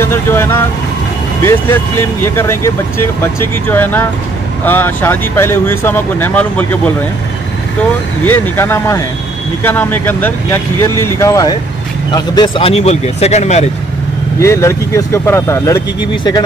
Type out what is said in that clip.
अंदर जो है ना बेसलेस क्लेम ये कर रहे हैं कि बच्चे की जो है ना शादी पहले हुई सो हमको नहीं मालूम बोल के बोल रहे हैं। तो ये निकाहनामा है, निकाहनामे के अंदर यहाँ क्लियरली लिखा हुआ है अक़द सानी बोल के सेकंड मैरिज, ये लड़की के उसके ऊपर आता है, लड़की की भी सेकंड।